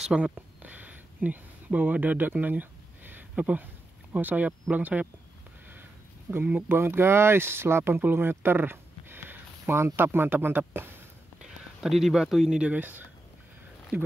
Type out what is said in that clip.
Banget. Nih, bawah dada kenanya. Apa? Bawah sayap, belakang sayap. Gemuk banget guys, 80 meter. Mantap, mantap, mantap. Tadi di batu ini dia guys. Di